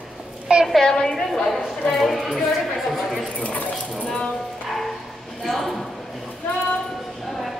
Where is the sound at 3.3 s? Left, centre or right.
Left.